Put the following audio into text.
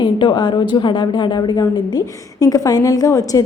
ఏంటో ఆ రోజు హడావిడి హడావిడిగా ఉండింది. ఇంకా ఫైనల్గా వచ్చే.